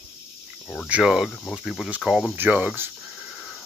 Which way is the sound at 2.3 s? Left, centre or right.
Right.